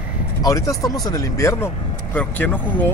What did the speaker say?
Ahorita estamos en el invierno, pero ¿quién no jugó?